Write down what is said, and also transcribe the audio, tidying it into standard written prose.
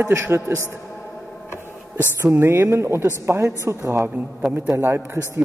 Schritt ist, es zu nehmen und es beizutragen, damit der Leib Christi